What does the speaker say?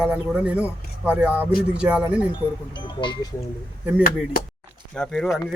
కూడా నేను వారి అభివృద్ధికి చేయాలని నేను కోరుకుంటున్నాను. MA BD. నా పేరు.